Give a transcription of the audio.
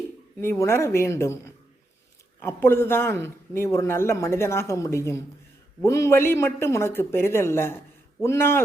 நீ உணர வேண்டும். அப்பொழுதுதான் நீ ஒரு நல்ல மனிதனாக முடியும். உன் வழி மட்டும் உனக்கு பெரிதல்ல. உன்னால்.